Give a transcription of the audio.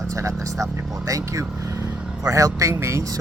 At sa lahat ng staff niyo po. Thank you for helping me.